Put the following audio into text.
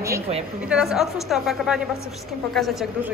Dziękuję. I teraz otwórz to opakowanie, bo chcę wszystkim pokazać, jak duży